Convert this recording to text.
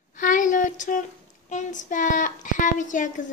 Hi Leute, und zwar habe ich ja gesagt,